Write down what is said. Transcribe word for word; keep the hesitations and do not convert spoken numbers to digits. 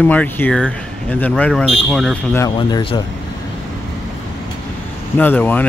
Mart here, and then right around the corner from that one there's a another one.